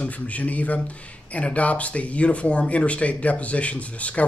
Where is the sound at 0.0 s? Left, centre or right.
Left.